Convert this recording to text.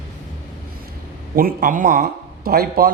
உன் அம்மா தாய்ப்பால்.